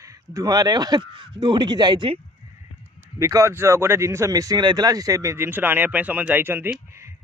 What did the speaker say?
ଧୂଆଁରେ ଦୌଡ଼ିକି ଯାଇଛି, because ଗୋଟେ ଜିନିଷ ମିସିଂ ରହିଥିଲା, ସେ ଜିନିଷଟା ଆଣିବା ପାଇଁ ସମସ୍ତେ ଯାଇଛନ୍ତି।